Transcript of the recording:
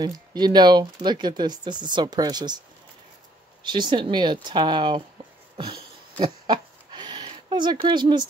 You know, look at this. This is so precious. She sent me a towel. As a Christmas.